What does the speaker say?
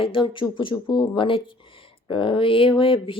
একদম চুপু চুপু মানে এ হয়ে।